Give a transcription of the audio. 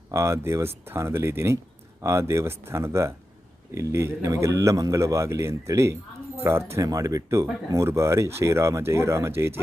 ಆ ದೇವಸ್ಥಾನದಲ್ಲಿ ಇದ್ದೀನಿ. ಆ ದೇವಸ್ಥಾನದ ಇಲ್ಲಿ ನಿಮಗೆಲ್ಲ ಮಂಗಳವಾಗಲಿ ಅಂತೇಳಿ ಪ್ರಾರ್ಥನೆ ಮಾಡಿಬಿಟ್ಟು 3 ಬಾರಿ ಶ್ರೀರಾಮ ಜಯ ರಾಮ ಜಯ ಜಯ.